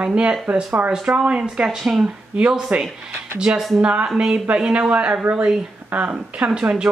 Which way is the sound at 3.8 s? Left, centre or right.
Right.